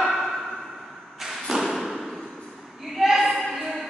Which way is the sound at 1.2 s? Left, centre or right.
Centre.